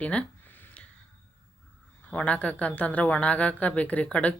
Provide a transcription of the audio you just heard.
ಒಣಗಾಕಂತಂದ್ರೆ ಒಣಗಾಕ ಬೇಕ್ರಿ. ಖಡಕ್.